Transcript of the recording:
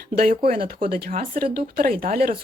до якої надходить газ з редуктора і далі.